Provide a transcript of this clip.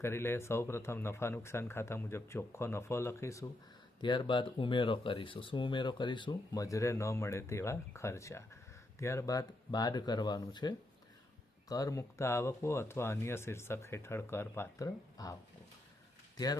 કરી લઈએ. સૌપ્રથમ નફા નુકસાન ખાતા મુજબ ચોખ્ખો નફો લખીશું. ત્યારબાદ ઉમેરો કરીશું. શું ઉમેરો કરીશું? મજરે ન મળે તેવા ખર્ચા. ત્યારબાદ બાદ કરવાનું છે કરમુક્ત આવકો અથવા અન્ય શીર્ષક હેઠળ કરપાત્ર આવકો. ત્યાર